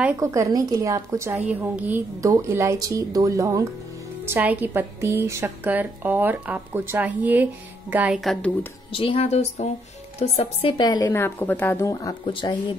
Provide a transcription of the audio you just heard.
चाय को करने के लिए आपको चाहिए होंगी 2 इलायची, 2 लौंग, चाय की पत्ती, शक्कर और आपको चाहिए गाय का दूध। जी हाँ दोस्तों, तो सबसे पहले मैं आपको बता दूं, आपको चाहिए।